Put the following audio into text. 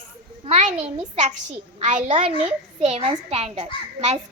My name is Sakshi. I learn in 7th standard. My